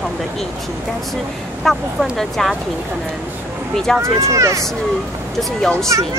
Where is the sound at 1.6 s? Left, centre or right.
Centre.